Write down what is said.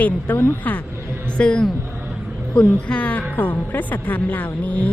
เป็นต้นค่ะ ซึ่ง คุณค่าของพระสัทธรรมเหล่านี้